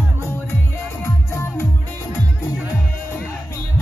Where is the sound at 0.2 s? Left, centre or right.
Left.